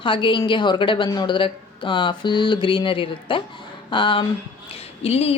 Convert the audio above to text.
ಹಾಗೆ ಹಿಂಗೆ ಹೊರಗಡೆ ಬಂದು ನೋಡಿದ್ರೆ ಫುಲ್ ಗ್ರೀನರಿ ಇರುತ್ತೆ. ಇಲ್ಲಿ.